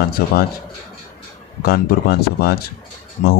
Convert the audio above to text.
505, Kanpur 505, Mhow.